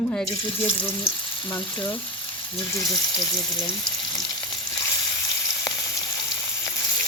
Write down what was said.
হয়ে গেছে, দিয়ে দেবো মাংস, মুরগির গোশত দিয়ে দিলাম।